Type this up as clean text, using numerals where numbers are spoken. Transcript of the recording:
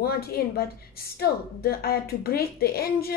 Weren't in, but still, I had to break the engine.